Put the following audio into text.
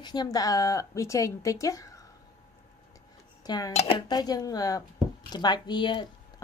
ខ្ញុំដាក់ប៊ីចេងបន្តិចចា ទៅយើងច្បាច់វា។